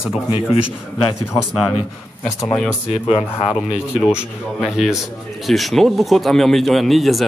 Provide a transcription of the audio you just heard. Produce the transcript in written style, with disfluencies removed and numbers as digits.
Dock nélkül is lehet itt használni ezt a nagyon szép, olyan 3-4 kilós nehéz kis notebookot, ami olyan 4000.